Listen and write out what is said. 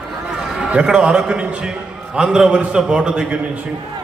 ఎక్కడో అరకు నుంచి, ఆంధ్ర ఒరిస్సా బోర్డర్ దగ్గర నుంచి.